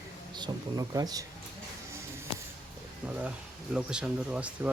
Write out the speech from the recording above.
সম্পূর্ণ কাজ। আপনারা লোকেশন ধরেও আসতে পারবেন।